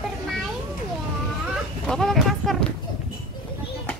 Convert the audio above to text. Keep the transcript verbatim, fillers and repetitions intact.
Bermain ya. Bapak pakai masker.